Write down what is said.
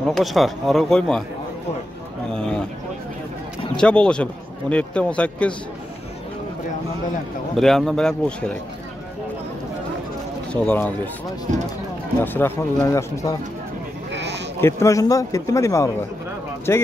Buni qo'chqor, arig'i qo'yma. Necha bo'lishi? 17, 18? 1,5dan baland. 1,5dan baland bo'lishi kerak. Sog'laringiz bersin. Yaxshi, rahmat, o'zingiz yaxshimisizlar? Ketdimi shunda? Ketdimi deyman arig'i?